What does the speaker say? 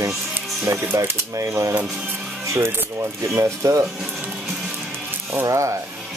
Make it back to the mainland. I'm sure he doesn't want it to get messed up. All right.